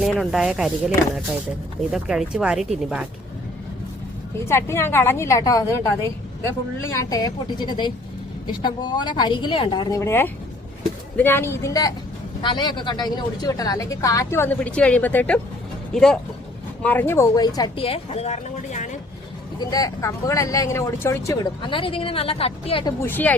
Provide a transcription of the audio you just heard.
ഉണ്ടായ കരികലയാണ് കേട്ടോ ഇത്. ഇതൊക്കെ അഴിച്ച് വാരിയിട്ട് ഇനി ബാക്കി. ഈ ചട്ടി ഞാൻ കളഞ്ഞില്ല കേട്ടോ. അത് കേട്ടോ, അതെ ഇത് ഫുള്ള് ഞാൻ ടേപ്പ് ഒട്ടിച്ചിട്ട് ഇതേ ഇഷ്ടംപോലെ കരികില ഉണ്ടായിരുന്നു ഇവിടെ. ഇത് ഞാൻ ഇതിന്റെ തലയൊക്കെ കണ്ടോ ഇങ്ങനെ ഒടിച്ചു വിട്ടത്, അല്ലെങ്കിൽ കാറ്റ് വന്ന് പിടിച്ചു കഴിയുമ്പോഴത്തേട്ടും ഇത് മറിഞ്ഞു പോവുക ഈ ചട്ടിയെ. അത് കാരണം കൊണ്ട് ഞാൻ ഇതിന്റെ കമ്പുകളെല്ലാം ഇങ്ങനെ ഒടിച്ചൊടിച്ചു വിടും. അന്നേരം ഇതിങ്ങനെ നല്ല കട്ടിയായിട്ട് ബുഷിയായിട്ട്.